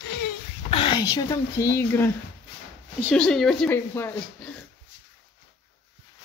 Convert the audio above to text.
А, еще там тигра. Еще же ее не поймаешь.